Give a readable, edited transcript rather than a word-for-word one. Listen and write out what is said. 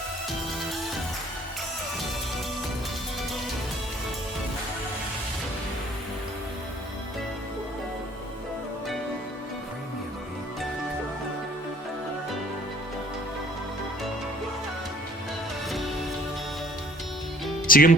지금.